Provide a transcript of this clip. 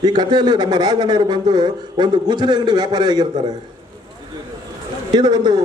ಈ ಕಥೆಯಲ್ಲಿ ನಮ್ಮ ರಾಘಣ್ಣವರು ಬಂದು ಒಂದು ಗುಜರಿ ಅಂಗಡಿ ವ್ಯಾಪಾರಿಯಾಗಿರ್ತಾರೆ. ಇದು ಒಂದು.